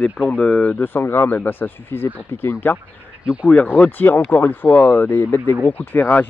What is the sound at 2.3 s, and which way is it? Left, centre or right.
Speech, left.